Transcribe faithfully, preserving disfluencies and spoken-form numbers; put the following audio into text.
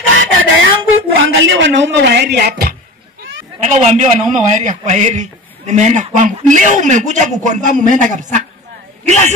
Dada yangu, uangalie wanaume wa area hapa. Nataka uambie wanaume wa area kwa heri, nimeenda kwangu. Leo umekuja kuconfirm umeenda kabisa. Ila.